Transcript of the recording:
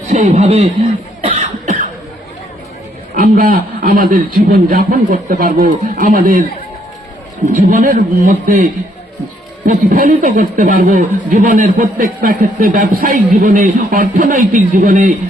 সেইভাবে আমরা আমাদের জীবন যাপন করতে পারবো, আমাদের জীবনের মধ্যে প্রতিফলিত করতে পারবো, জীবনের প্রত্যেকটা ক্ষেত্রে, ব্যবসায়িক জীবনে, অর্থনৈতিক জীবনে।